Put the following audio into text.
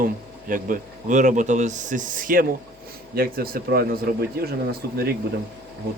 Якби вироботали схему, як це все правильно зробити, і вже на наступний рік будемо.